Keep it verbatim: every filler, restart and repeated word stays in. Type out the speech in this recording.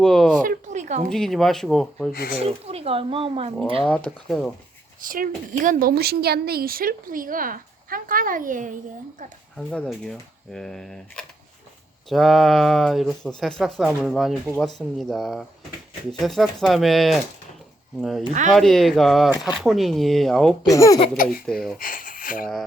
우와, 실뿌리가 움직이지 마시고 보여주세요. 실뿌리가 어마어마합니다. 와, 딱 크다요. 실 이건 너무 신기한데 이 실뿌리가 한 가닥이에요. 이게 한 가닥. 한 가닥이요. 예. 자, 이로써 새싹삼을 많이 뽑았습니다. 이 새싹삼에 어, 이파리에가 사포닌이 아홉 배나 더 들어있대요. 자.